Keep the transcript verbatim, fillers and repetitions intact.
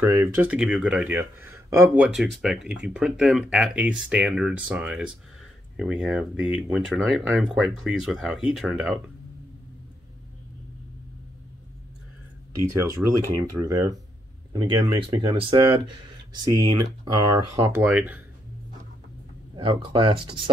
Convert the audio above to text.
Just to give you a good idea of what to expect if you print them at a standard size. Here we have the Winter Knight. I am quite pleased with how he turned out. Details really came through there. And again, makes me kind of sad seeing our hoplite outclassed.